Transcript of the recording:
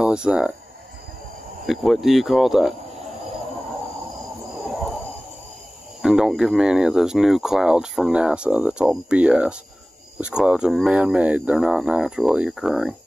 Is that? Like, what do you call that? And don't give me any of those new clouds from NASA. That's all BS. Those clouds are man-made. They're not naturally occurring.